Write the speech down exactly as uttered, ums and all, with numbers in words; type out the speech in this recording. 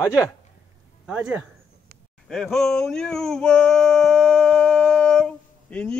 Aja. Aja. A whole new world. In